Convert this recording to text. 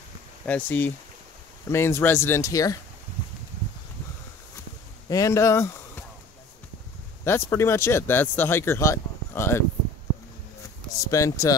as he remains resident here. And that's pretty much it. That's the Hyker Hut. I've spent